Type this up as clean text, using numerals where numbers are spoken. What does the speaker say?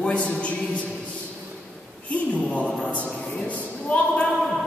Voice of Jesus. He knew all about Zacchaeus, knew all about him.